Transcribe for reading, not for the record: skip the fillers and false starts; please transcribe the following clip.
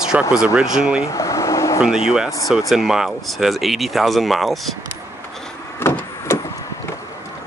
This truck was originally from the US, so it's in miles. It has 80,000 miles.